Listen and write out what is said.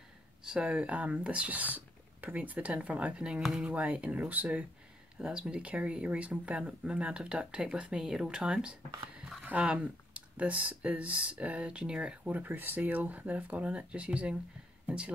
So this just prevents the tin from opening in any way, and it also allows me to carry a reasonable amount of duct tape with me at all times. This is a generic waterproof seal that I've got on it, just using insulation.